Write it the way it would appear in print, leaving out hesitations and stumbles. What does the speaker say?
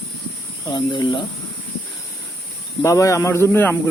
আলহামদুলিল্লাহ। বাবা আমার জন্যই আমগুলো।